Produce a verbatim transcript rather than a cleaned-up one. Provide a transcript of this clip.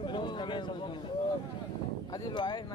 আজি লৰাই।